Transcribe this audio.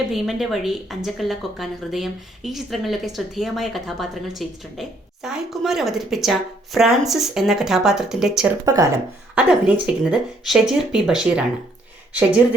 ഭീമന്റെ വഴി, അഞ്ചക്കല്ല കൊക്കാൻ, ഹൃദയം ഈ ചിത്രങ്ങളിലൊക്കെ ശ്രദ്ധേയമായ കഥാപാത്രങ്ങൾ ചെയ്തിട്ടുണ്ട്. സായികുമാർ അവതരിപ്പിച്ച ഫ്രാൻസിസ് എന്ന കഥാപാത്രത്തിന്റെ ചെറുപ്പകാലം അത് അഭിനയിച്ചിരിക്കുന്നത് ഷജീർ പി ബഷീറാണ്. ഷജീർ.